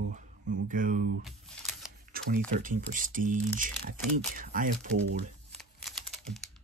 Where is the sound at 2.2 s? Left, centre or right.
Right.